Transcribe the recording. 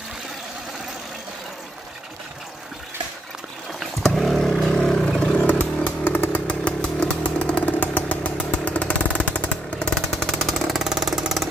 (no speech)